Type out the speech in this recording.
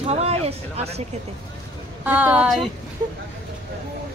সবাই আসছে খেতে।